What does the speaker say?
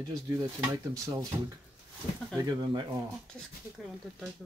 They just do that to make themselves look bigger than they are. I just quickly want to take a